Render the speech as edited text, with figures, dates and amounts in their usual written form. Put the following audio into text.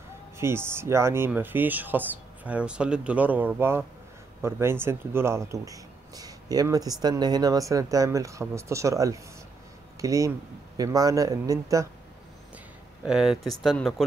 Fees، يعني مفيش خصم، فهيوصل لي الدولار و44 سنت دول على طول. يا اما تستنى هنا مثلا تعمل 15,000 claim، بمعنى ان انت تستنى كل.